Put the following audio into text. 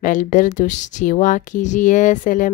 مع البرد والشتيوه كيجي يا سلام.